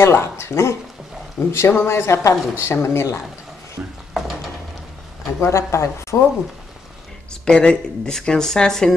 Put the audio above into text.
Melado, né? Não chama mais rapadura, chama melado. Agora apaga o fogo, espera descansar, senão.